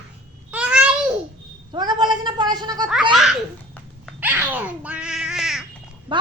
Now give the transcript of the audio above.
তোমাকে বলেছি না পড়াশোনা করতে?